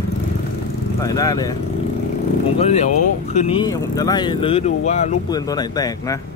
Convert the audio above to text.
ใส่ได้เลย ผมก็เดี๋ยวคืนนี้ผมจะไล่รื้อดูว่าลูกปืนตัวไหนแตกนะ